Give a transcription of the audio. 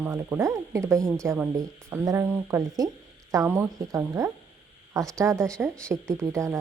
కూడా నిర్వహించామండి. అందరం కలిసి సామూహికంగా అష్టాదశ శక్తిపీఠాల.